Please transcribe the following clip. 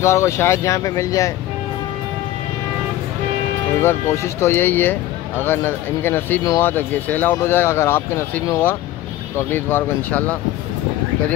इतवार को शायद यहाँ पे मिल जाए। तो एक बार कोशिश तो यही है, अगर इनके नसीब में हुआ तो सेल आउट हो जाएगा, अगर आपके नसीब में हुआ तो अगली इतवार को इंशाल्लाह।